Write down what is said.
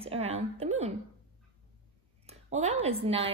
Around the moon. Well, that was nice.